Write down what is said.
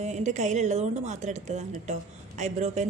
എന്റെ കയ്യിലുള്ളതുകൊണ്ട് മാത്രം എടുത്തതാണ് കേട്ടോ. ഐബ്രോ.